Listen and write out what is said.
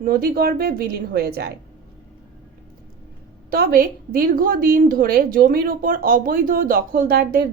নদীগর্ভে বিলীন হয়ে যায়। তবে দীর্ঘদিন ধরে জমির ওপর অবৈধ দখলদারদের।